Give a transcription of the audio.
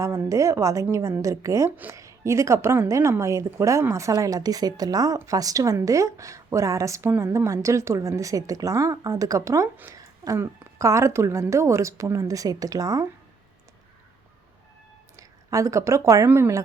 வந்து வதங்கி வந்திருக்கு. இதுக்கப்புறம் வந்து நம்ம இது கூட மசாலா எல்லாத்தையும் சேர்த்துடலாம். ஃபஸ்ட்டு வந்து ஒரு அரை ஸ்பூன் வந்து மஞ்சள் தூள் வந்து சேர்த்துக்கலாம். அதுக்கப்புறம் காரத்தூள் வந்து ஒரு ஸ்பூன் வந்து சேர்த்துக்கலாம். அதுக்கப்புறம் குழம்பு மிளகாய்.